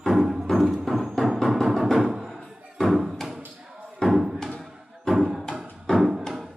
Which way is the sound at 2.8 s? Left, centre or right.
Centre.